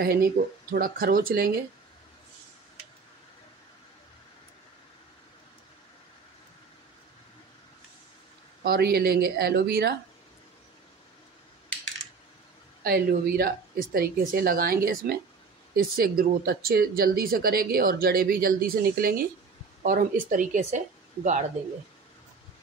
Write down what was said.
टहनी को थोड़ा खरोच लेंगे। और ये लेंगे aloe vera. Aloe vera इस तरीके से लगाएंगे इसमें, इससे ग्रोथ अच्छे जल्दी से करेगी और जड़ें भी जल्दी से निकलेंगी। और हम इस तरीके से गाड़ देंगे।